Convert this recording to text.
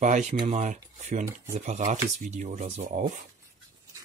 Spare ich mir mal für ein separates Video oder so auf.